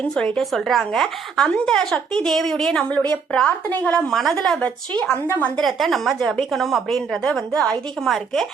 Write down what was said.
சொல்லிட்டு சொல்றாங்க. அந்த சக்தி தேவியுடைய நம்மளுடைய பிரார்த்தனைகளை மனதில் வச்சு அந்த மந்திரத்தை நம்ம ஜபிக்கணும் அப்படின்றத வந்து ஐதீகமா இருக்கு.